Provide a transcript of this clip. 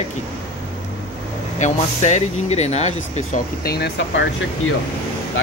É uma série de engrenagens, pessoal, que tem nessa parte aqui, ó. Tá?